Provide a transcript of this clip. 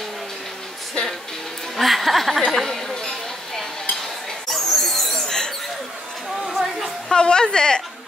How was it?